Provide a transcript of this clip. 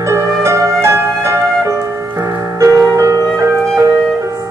(no speech)